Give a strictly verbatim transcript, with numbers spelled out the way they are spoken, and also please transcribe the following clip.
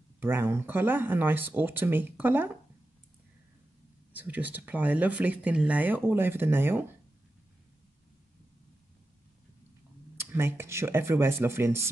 brown colour, a nice autumny colour. So we just apply a lovely thin layer all over the nail, making sure everywhere's lovely and smooth.